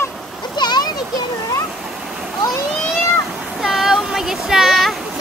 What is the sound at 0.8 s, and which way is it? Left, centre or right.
Children playing, left.